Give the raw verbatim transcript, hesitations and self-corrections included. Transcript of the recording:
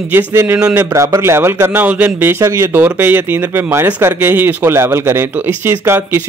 जिस दिन इन्होंने बराबर लेवल करना उस दिन बेशक ये दो रुपये या तीन रुपये माइनस करके ही इसको लेवल करें। तो इस चीज़ का किसी।